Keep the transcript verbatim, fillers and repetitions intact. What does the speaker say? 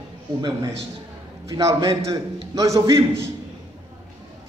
O meu mestre. Finalmente, nós ouvimos.